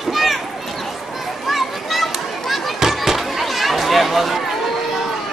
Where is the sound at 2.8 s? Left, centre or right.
Centre.